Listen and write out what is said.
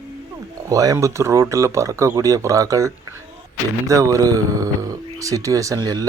கோயம்புத்தூர் ரோட்டில் பறக்கக்கூடிய புறாக்கள் எந்த ஒரு சுச்சுவேஷன்.